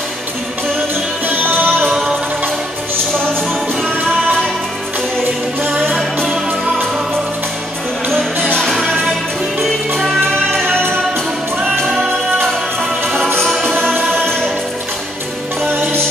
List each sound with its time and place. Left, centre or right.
1.2 s music: right
5.7 s music: right
8.6 s music: centre
14.1 s music: centre
15.6 s music: right